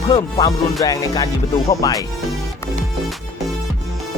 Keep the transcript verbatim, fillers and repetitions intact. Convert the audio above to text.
เพิ่มความรุนแรงในการยิงประตูเข้าไป